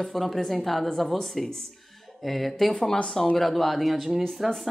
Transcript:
Foram apresentadas a vocês. Tenho formação graduada em administração.